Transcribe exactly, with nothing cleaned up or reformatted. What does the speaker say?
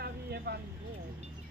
Awi Evan.